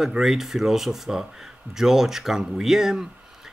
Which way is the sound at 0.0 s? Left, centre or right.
Centre.